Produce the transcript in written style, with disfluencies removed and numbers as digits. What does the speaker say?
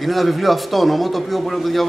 Είναι ένα βιβλίο αυτόνομο το οποίο μπορεί να το διαβάσει.